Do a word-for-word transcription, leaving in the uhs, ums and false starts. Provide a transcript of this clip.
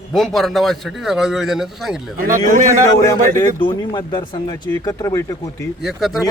भूम परांडा वाशीसाठी वेगळा वेळ देण्याचं सांगितलेलं आहे. नियोजित दौऱ्यामध्ये दोन्ही मतदारसंघाची एकत्र बैठक होती. एकत्र.